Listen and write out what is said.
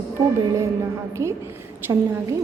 ಉಪ್ಪು, ಬೇಳೆಯನ್ನು ಹಾಕಿ ಚೆನ್ನಾಗಿ.